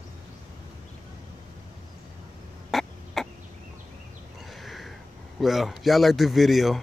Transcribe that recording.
Well, if y'all like the video,